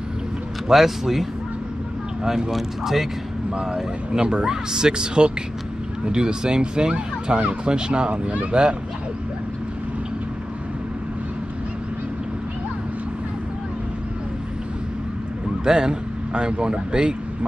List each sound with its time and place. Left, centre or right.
0.7 s speech: centre
2.2 s speech: centre
3.6 s speech: centre; by 8.5 s right
15.6 s speech: centre